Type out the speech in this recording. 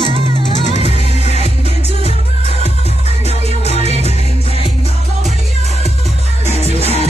Bang, bang into the room. I know you want it. Bang, bang all over you. I let you have.